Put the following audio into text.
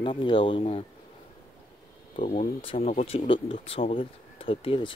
Lắp nhiều nhưng mà tôi muốn xem nó có chịu đựng được so với cái thời tiết.